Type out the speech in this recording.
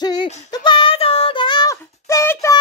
The world down.